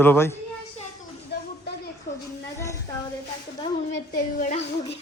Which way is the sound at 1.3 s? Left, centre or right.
Left.